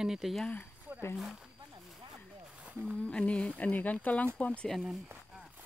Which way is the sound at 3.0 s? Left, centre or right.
Centre.